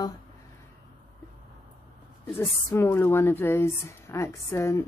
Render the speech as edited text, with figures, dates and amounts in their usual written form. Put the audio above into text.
There's a smaller one of those accents.